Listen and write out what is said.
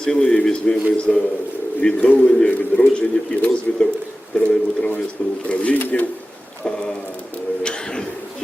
Силою візьмемо за відновлення, відродження і розвиток тролейбо-трамвайного управління. А